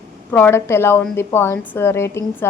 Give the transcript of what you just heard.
Product ఎలా ఉంది, points, ratings.